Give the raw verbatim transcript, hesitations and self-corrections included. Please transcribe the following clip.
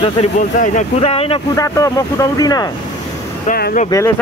जसरी बोल्छ होइन, कुदा होइन कुदा त म कुदाउँदिनँ। त हाम्रो भेले।